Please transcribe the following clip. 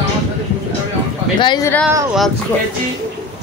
Guys, এরা।